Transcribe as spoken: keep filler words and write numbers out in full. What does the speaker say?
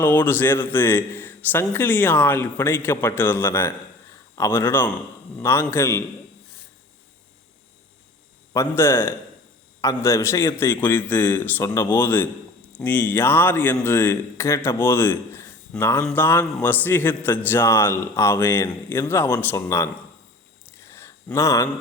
சேர்த்து சங்கிலியால் பிணைக்கப்பட்டிருந்தன. அவனிடம் நாங்கள் வந்த அந்த விஷயத்தை குறித்து சொன்னபோது, நீ யார் என்று கேட்டபோது, நான் தான் மசீஹ் தஜ்ஜால் ஆவேன் என்று அவன் சொன்னான். நான்.